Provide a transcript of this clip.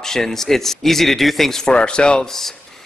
Options. It's easy to do things for ourselves.